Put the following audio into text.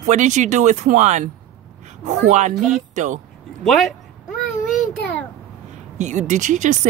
What did you do with Juan? Juanito. What? Juanito. Did you just say?